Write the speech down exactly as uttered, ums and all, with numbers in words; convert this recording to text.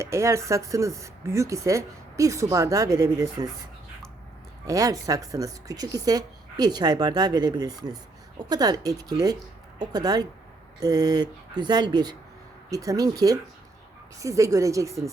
Eğer saksınız büyük ise bir su bardağı verebilirsiniz. Eğer saksınız küçük ise bir çay bardağı verebilirsiniz. O kadar etkili, o kadar e, güzel bir vitamin ki siz de göreceksiniz.